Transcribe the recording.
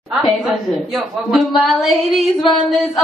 Pay attention. Yo, Do my ladies run this?